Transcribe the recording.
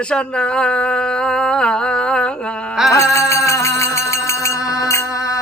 శన్నా.